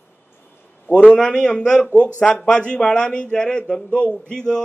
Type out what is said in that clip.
કોરોનાની અંદર કોક શાકભાજી વાળાની જ્યારે ધંધો ઉઠી ગયો.